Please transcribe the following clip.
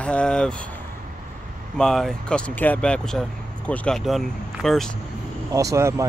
I have my custom catback, which I of course got done first. Also have my